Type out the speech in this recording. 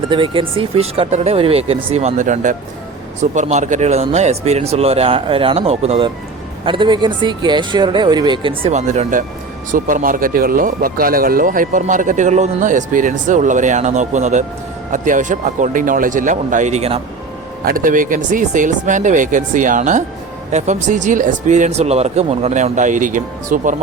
അടുത്ത vacancy fish കട്ടറുടെ ഒരു vacancy വന്നിട്ടുണ്ട്. സൂപ്പർ മാർക്കറ്റുകളിൽ നിന്ന് എക്സ്പീരിയൻസ് ഉള്ളവരാണ് നോക്കുന്നത്. അടുത്ത വേക്കൻസി കാഷ്യറുടെ ഒരു വേക്കൻസി വന്നിട്ടുണ്ട്. സൂപ്പർ മാർക്കറ്റുകളിലോ ബക്കാലകളിലോ ഹൈപ്പർ മാർക്കറ്റുകളിലോ നിന്ന് എക്സ്പീരിയൻസ് ഉള്ളവരെയാണ് നോക്കുന്നത്. അത്യാവശ്യം അക്കൗണ്ടിംഗ് നോളജ് എല്ലാം ഉണ്ടായിരിക്കണം. അടുത്ത വേക്കൻസി സെയിൽസ്മാൻ്റെ വേക്കൻസിയാണ്. എഫ്എംസിജിയിൽ എക്സ്പീരിയൻസ് ഉള്ളവർക്ക് മുൻഗണന ഉണ്ടായിരിക്കും. സൂപ്പർ.